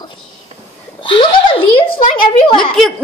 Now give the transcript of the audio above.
Look at the leaves flying everywhere. Look at.